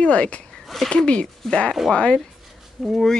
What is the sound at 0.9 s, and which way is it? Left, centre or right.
Speech, left.